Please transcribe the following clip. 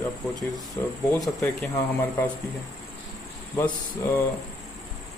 आप वो चीज़ बोल सकते हैं कि हाँ हमारे पास भी है। बस।